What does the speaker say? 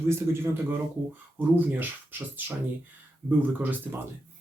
29 roku również w przestrzeni był wykorzystywany.